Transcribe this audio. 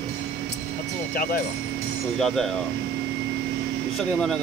它自动加载吧？自动加载啊！你设定的那个。